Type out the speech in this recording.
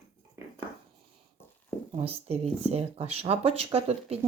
Ось дивіться, яка шапочка тут.